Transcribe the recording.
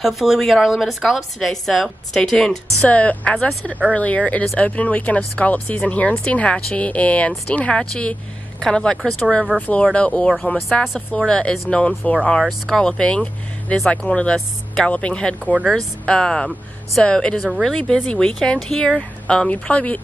Hopefully we get our limit of scallops today, so stay tuned. So as I said earlier, it is opening weekend of scallop season here in Steinhatchee, and Steinhatchee, kind of like Crystal River, Florida, or Homosassa, Florida, is known for our scalloping. It is like one of the scalloping headquarters. So it is a really busy weekend here. You'd probably be